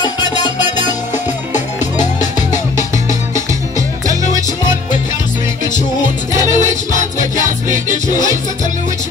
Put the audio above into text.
Tell me which month we can't speak the truth. Tell me which month we can't speak the truth. I said tell me which.